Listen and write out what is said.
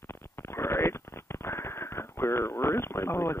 All right. Where is my Oh,